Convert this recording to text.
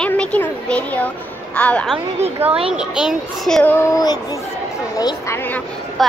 I'm making a video. I'm gonna be going into this place. I don't know, but